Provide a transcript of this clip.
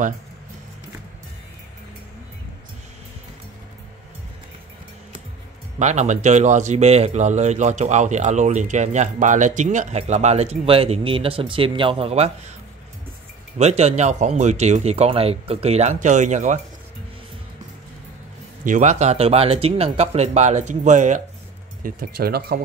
Mà. Bác nào mình chơi loa GB hoặc là loa châu Âu thì alo liền cho em nha. 309 á, hoặc là 309V thì nghi nó xem nhau thôi các bác. Với trên nhau khoảng 10 triệu thì con này cực kỳ đáng chơi nha các bác. Nhiều bác từ 309 nâng cấp lên 309V á thì thật sự nó không.